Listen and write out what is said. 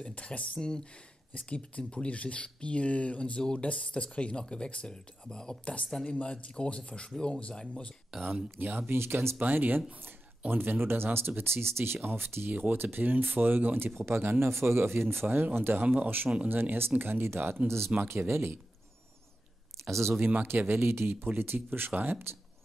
Interessen, es gibt ein politisches Spiel und so, das kriege ich noch gewechselt. Aber ob das dann immer die große Verschwörung sein muss. Ja, bin ich ganz bei dir. Und wenn du da sagst, du beziehst dich auf die rote Pillenfolge und die Propagandafolge auf jeden Fall. Und da haben wir auch schon unseren ersten Kandidaten, das ist Machiavelli. Also so wie Machiavelli die Politik beschreibt.